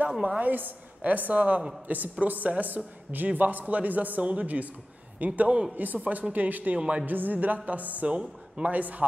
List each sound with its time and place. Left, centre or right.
0.4 s a man's voice: right
6.3 s music: right
6.8 s speech: right
7.1 s music: right
8.1 s speech: right
8.7 s music: right